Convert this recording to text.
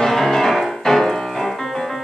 (no speech)